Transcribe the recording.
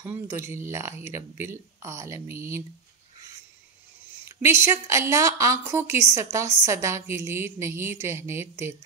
अल्हम्दुलिल्लाहि रब्बिल आलमीन। बेशक अल्लाह आँखों की सतह सदा के लिए नहीं रहने देता।